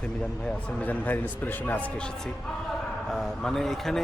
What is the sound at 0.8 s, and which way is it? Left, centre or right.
A man's voice, centre.